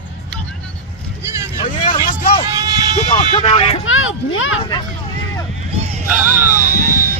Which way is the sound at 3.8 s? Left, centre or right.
Left.